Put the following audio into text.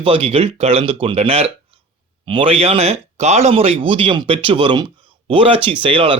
நிர்வாகிகள் கலந்து கொண்டனர். முறையான காலமுறை ஊதியம் பெற்று வரும் ஊராட்சி செயலாளர்.